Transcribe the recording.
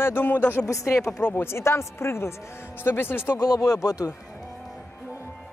Я думаю, даже быстрее попробовать. И там спрыгнуть, чтобы, если что, головой об эту.